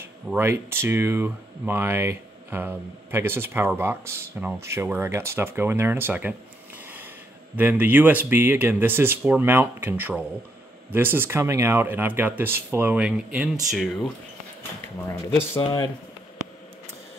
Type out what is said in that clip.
Right to my Pegasus Powerbox, and I'll show where I got stuff going there in a second. Then the USB, again, this is for mount control. This is coming out, and I've got this flowing into, come around to this side.